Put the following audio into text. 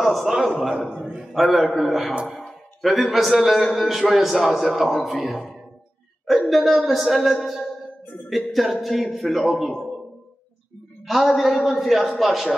صعب هذا على كل حال. فهذه المسألة شوية ساعات يقعون فيها. عندنا مسألة الترتيب في العضو، هذه أيضا في أخطاء.